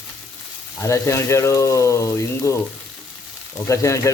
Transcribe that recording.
అర చెంచాడు ఇంగు, ఒక చెంచాడు.